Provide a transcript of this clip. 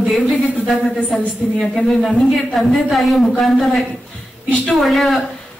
ದೇವರಿಗೆ ಕೃತಜ್ಞತೆ ಸಲ್ಲಿಸ್ತೀನಿ. ಯಾಕಂದ್ರೆ ನನಗೆ ತಂದೆ ತಾಯಿಯ ಮುಖಾಂತರ ಇಷ್ಟು ಒಳ್ಳೆಯ.